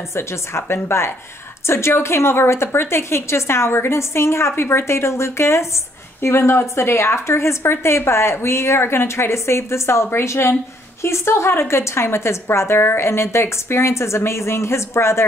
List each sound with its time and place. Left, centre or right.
0.1 s a woman's voice: left
6.2 s a woman's voice: left